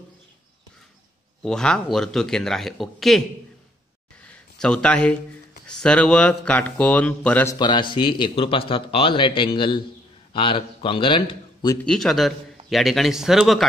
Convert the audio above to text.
ओ हा वर्तुळ केंद्र आहे. ओके. चौथा आहे, सर्व काटकोन परस्पराशी एकरूप असतात. All right angle are congruent with each other. या ठिकाणी सर्व.